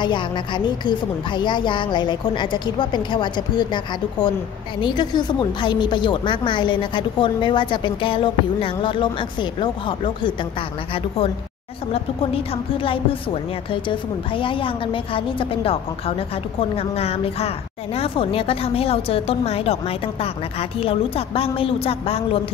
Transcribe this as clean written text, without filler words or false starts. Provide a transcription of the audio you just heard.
ยางนะคะ นี่คือสมุนไพรหญ้ายางหลาย ๆ คนอาจจะคิดว่าเป็นแค่วัชพืชนะคะ ทุกคน แต่นี่ก็คือสมุนไพรมีประโยชน์มากมายเลยนะคะ ทุกคนไม่ว่าจะเป็นแก้โรคผิวหนังหลอดลมอักเสบโรคหอบโรคหืดต่างๆนะคะ ทุกคนและสำหรับทุกคนที่ทำพืชไร่พืชสวนเนี่ยเคยเจอสมุนไพรหญ้ายางกันไหมคะนี่จะเป็นดอกของเขานะคะ ทุกคนงามๆเลยค่ะ แต่หน้าฝนเนี่ยก็ทำให้เราเจอต้นไม้ดอกไม้ต่างๆนะคะ ที่เรารู้จักบ้างไม่รู้จักบ้างรวมถึง